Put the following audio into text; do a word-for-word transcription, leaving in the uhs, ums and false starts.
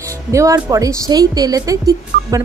দেওয়ার পরে সেই তেলেতে কি মানে।